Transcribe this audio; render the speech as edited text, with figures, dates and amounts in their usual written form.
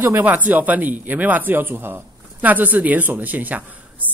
就没有办法自由分离，也没办法自由组合。那这是连锁的现象。